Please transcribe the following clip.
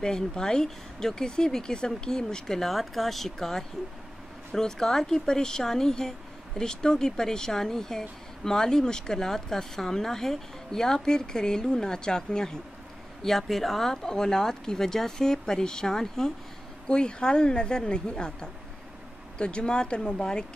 बहन भाई जो किसी भी किस्म की मुश्किलात का शिकार हैं, रोज़गार की परेशानी है, रिश्तों की परेशानी है, माली मुश्किलात का सामना है या फिर घरेलू नाचाकियाँ हैं, या फिर आप औलाद की वजह से परेशान हैं, कोई हल नज़र नहीं आता, तो जुमातुल मुबारक।